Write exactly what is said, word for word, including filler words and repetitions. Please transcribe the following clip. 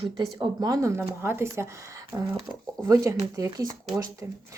Десь обманом намагатися витягнути якісь кошти.